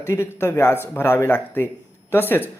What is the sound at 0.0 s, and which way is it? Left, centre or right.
Speech, left.